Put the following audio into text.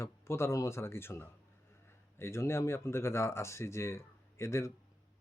প্রতারণা ছাড়া কিছু না। এই জন্যে আমি আপনাদের কাছে আসছি যে এদের।